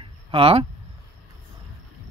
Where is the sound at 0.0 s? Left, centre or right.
Right.